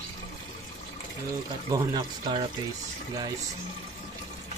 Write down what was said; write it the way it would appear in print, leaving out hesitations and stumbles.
Look at Bonak's carapace, guys.